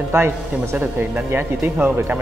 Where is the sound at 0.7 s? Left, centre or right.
Right.